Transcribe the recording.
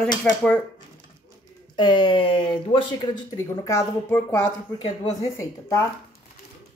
A gente vai pôr 2 xícaras de trigo. No caso, eu vou pôr 4, porque é duas receitas, tá?